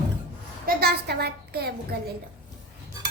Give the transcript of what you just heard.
তো 10টা ভাত কে বুকে নিল।